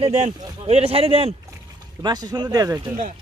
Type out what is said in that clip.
দেন, ওইটা সাইডে দেন, মাছটা সুন্দর দেওয়া যায় তো।